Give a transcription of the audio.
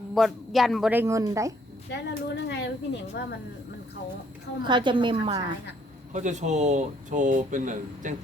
บ่ยันบ่ได้เงินได้ แล้วเรารู้ได้ไงว่าพี่เหน่งว่ามันเขาเข้ามา เขาจะเมมมา ใช้น่ะ เขาจะโชว์เป็นแจ้ง